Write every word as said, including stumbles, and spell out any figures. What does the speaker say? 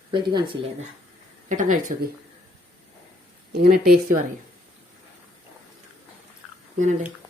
Plate കാണിച്ചില്ലേ? അതാ ഏട്ടൻ കഴിച്ചു നോക്കി, എങ്ങനെ ടേസ്റ്റ് പറയും. എങ്ങനെയുണ്ട്?